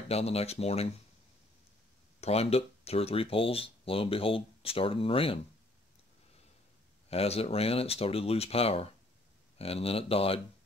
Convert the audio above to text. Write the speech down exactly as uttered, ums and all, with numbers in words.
Down the next morning, primed it, two or three pulls, lo and behold, started and ran. As it ran, it started to lose power, and then it died.